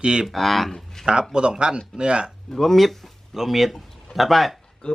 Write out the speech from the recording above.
จีบ ตับบ่ต้องพันเนื้อ รวมมิตร รวมมิตรจัดไป